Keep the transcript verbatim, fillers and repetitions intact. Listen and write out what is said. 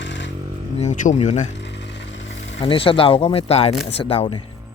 ยังชุ่มอยู่นะ อันนี้สะเดาก็ไม่ตายนี่สะเดาเนี่ย